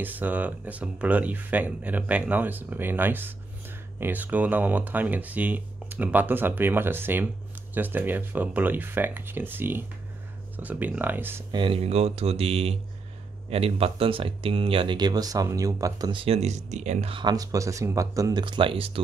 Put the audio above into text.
There's a blurred effect at the back now. It's very nice. And you scroll down one more time, you can see the buttons are pretty much the same, just that we have a blur effect, as you can see. So it's a bit nice. And if you go to the edit buttons, I think, yeah, they gave us some new buttons here. This is the enhanced processing button. Looks like it's to